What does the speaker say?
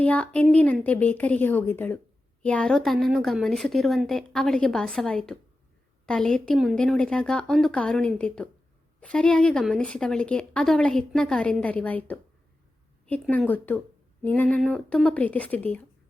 ಎಂದಿನಂತೆ ಬೇಕರಿಗೆ ಹೋಗಿದ್ದಳು. ಯಾರೋ ತನ್ನನ್ನು ಗಮನಿಸುತ್ತಿರುವಂತೆ ಅವಳಿಗೆ ಭಾಸವಾಯಿತು. ತಲೆ ಎತ್ತಿ ಮುಂದೆ ನೋಡಿದಾಗ ಒಂದು ಕಾರು ನಿಂತಿತ್ತು. ಸರಿಯಾಗಿ ಗಮನಿಸಿದವಳಿಗೆ ಅದು ಅವಳ ಹಿತ್ನ ಕಾರೆಂದರಿವಾಯಿತು. ಹಿತ್, ನಂಗೊತ್ತು, ನೀನು ನನ್ನನ್ನು ತುಂಬ ಪ್ರೀತಿಸ್ತಿದ್ದೀಯ.